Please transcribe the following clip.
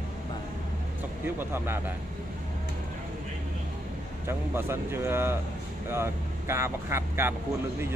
បាទ សុខភាពក៏ធម្មតាដែរអញ្ចឹងបើសិនជាការបង្ហាត់ការប្រកួតលើកនេះ។